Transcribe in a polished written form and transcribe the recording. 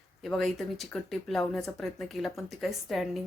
हे बघा, इथं मी चिकट टेप लावण्याचा प्रयत्न केला, पण ती काही स्टँडिंग.